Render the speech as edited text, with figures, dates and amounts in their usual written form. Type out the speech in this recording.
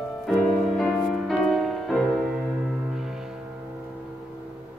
(no speech)